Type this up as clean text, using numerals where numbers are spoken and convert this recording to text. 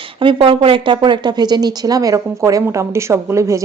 আমি পরপর একটার পর একটা ভেজে নিচ্ছিলাম, এরকম করে মোটামুটি সবগুলো ভেজে।